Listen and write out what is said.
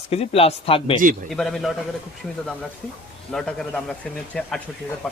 KG plus থাকবে। জি ভাই। এবার আমি লট আকারে খুব সীমিত দাম রাখছি। লট আকারে দাম রাখছি আমি হচ্ছে 68,500।